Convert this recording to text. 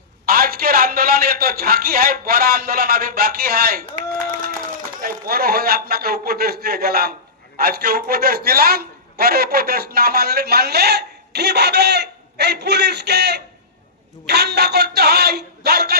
আজকের আন্দোলনে তো ঝাঁকি হয়, বড় আন্দোলন अभी বাকি হয়। তাই বড় হয়ে আপনাকে উপদেশ দিয়ে গেলাম। আজকে উপদেশ দিলাম, পরে উপদেশ না মানলে কিভাবে এই পুলিশকে ঠান্ডা করতে হয় দরকার।